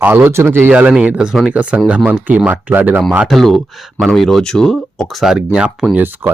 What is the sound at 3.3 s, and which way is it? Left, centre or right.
Speech, centre.